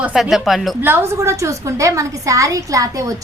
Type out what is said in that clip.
పెద్ద పళ్ళు. బ్లౌజ్ కూడా చూసుకుంటే మనకి శారీ క్లాతే.